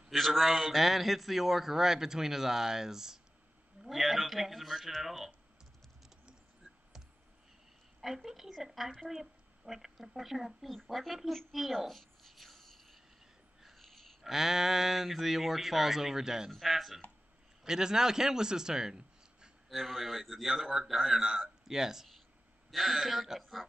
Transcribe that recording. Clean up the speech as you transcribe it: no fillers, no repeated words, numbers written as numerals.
He's a rogue. And hits the orc right between his eyes. Yeah, I don't think he's a merchant at all. I think he's actually a professional thief. What did he steal? And the orc falls over dead. Assassin. It is now Camblis's turn. Wait, wait, wait. Did the other orc die or not? Yes. Yeah. Killed it.